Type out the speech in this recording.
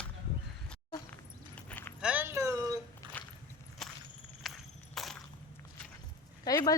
Hello. કઈ બાજુ?